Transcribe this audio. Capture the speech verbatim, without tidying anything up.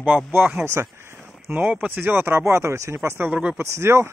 Бабахнулся. Но подсидел отрабатывать. Я не поставил другой подсидел.